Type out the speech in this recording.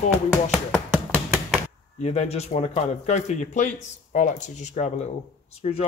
Before we wash it. You then just want to kind of go through your pleats. I like to just grab a little screwdriver.